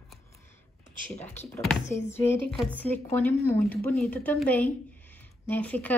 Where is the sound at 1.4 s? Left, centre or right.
Centre.